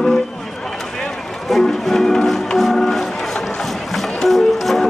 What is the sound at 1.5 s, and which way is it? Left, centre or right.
Music, centre.